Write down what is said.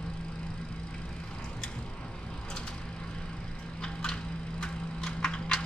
(no speech)